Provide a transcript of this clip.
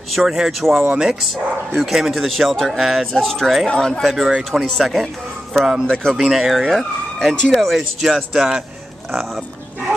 Short-haired Chihuahua mix who came into the shelter as a stray on February 22nd from the Covina area. And Tito is just